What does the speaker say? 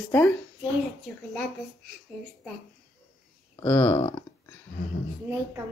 ¿Gusta? Sí, los chocolates me gustan. Oh. Snake.